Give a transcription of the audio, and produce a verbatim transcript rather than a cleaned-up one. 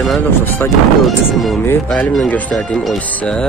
Deməli dostlar, stadionu gördünüz ümumi. Əlimlə göstərdiyim o hissə.